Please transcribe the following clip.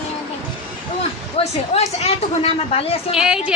ওইসে ওইসে এতক্ষণ আমার ভালো আছে। এই যে।